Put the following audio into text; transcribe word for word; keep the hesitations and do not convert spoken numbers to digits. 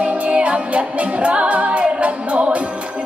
Необъятный край родной.